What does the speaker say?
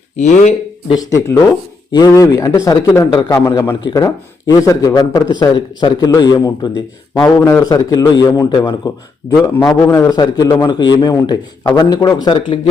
ఏ డిస్టిక్లో ఏవేవి అంటే సర్కిల్ అంటారు కామన్గా మనకి ఇక్కడ. ఏ సర్కిల్, వనపర్తి సర్కిల్లో ఏముంటుంది, మహబూబ్ నగర్ సర్కిల్లో ఏముంటాయి మనకు, మహబూబ్ నగర్ సర్కిల్లో మనకు ఏమేమి ఉంటాయి, అవన్నీ కూడా ఒకసారి క్లిక్.